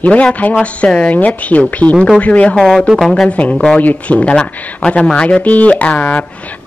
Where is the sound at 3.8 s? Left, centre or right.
Left.